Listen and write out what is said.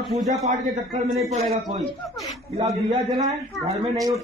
पूजा पाठ के चक्कर में नहीं पड़ेगा कोई। आप दिया जलाएं, घर में नहीं।